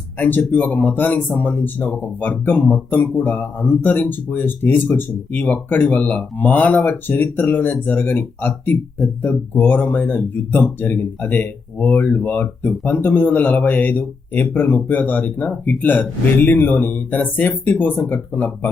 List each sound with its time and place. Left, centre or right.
0.2 s speech: left